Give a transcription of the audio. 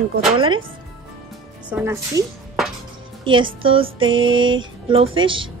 $5. Son así. Y estos de Blowfish.